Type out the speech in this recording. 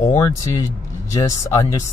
Or to just understand.